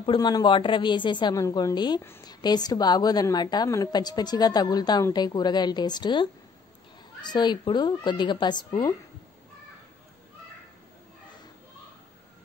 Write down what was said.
ఇప్పుడు మనం వాటర్ అవి వేసేసామనుకోండి టేస్ట్ బాగోదన్నమాట, మనకు పచ్చి పచ్చిగా తగులుతూ ఉంటాయి కూరగాయల టేస్ట్. సో ఇప్పుడు కొద్దిగా పసుపు,